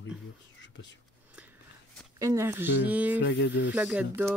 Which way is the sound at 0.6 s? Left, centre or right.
Left.